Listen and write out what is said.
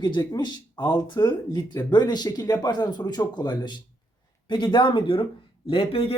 Çekecekmiş? 6 litre. Böyle şekil yaparsan soru çok kolaylaşır. Peki devam ediyorum. LPG.